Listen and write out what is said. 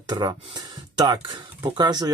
Так, покажу.